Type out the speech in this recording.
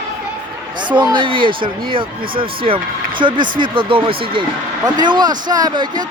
Сонный вечер. Нет, не совсем. Че без світла дома сидеть? Патриот шайбой.